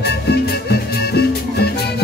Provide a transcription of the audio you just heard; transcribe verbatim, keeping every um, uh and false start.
(no speech)